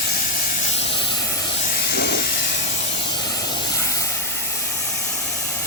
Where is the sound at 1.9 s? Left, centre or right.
Left.